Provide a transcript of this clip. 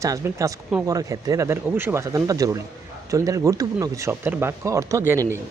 আসবেন কাজকর্ম করার ক্ষেত্রে তাদের অবশ্যই ভাষা জানাটা জরুরি। চলুন তাদের গুরুত্বপূর্ণ কিছু শব্দের বাক্য অর্থ জেনে নেই।